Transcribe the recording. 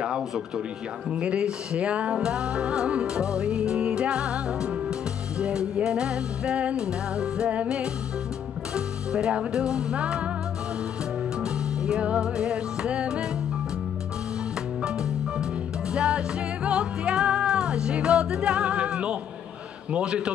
Káuz, o ktorých Jan Když já vám povídám, že je nebe na zemi, pravdu mám, jo, věřte mi. Za život já život dám. No, môže to.